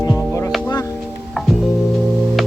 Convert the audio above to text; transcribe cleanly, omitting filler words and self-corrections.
Барахла.